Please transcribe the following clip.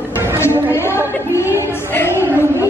Joel Vince A. Ruiz.